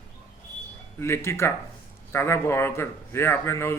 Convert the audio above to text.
लेखिका तारा भवाळकर हे आपल्या नव.